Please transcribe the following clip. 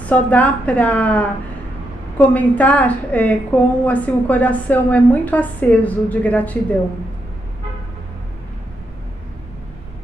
Só dá para comentar com assim, o coração é muito aceso de gratidão.